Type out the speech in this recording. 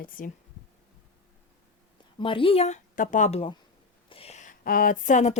Марія та Пабло. Це.